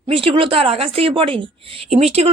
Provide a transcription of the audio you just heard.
মিষ্টিগুলো তো আর আকাশ থেকে পড়েনি। এই মিষ্টিগুলো।